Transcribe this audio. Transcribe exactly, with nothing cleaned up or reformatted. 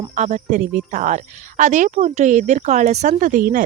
அவர் தெரிவித்தார். அதேபோன்று எதிர்கால சந்ததியினர்.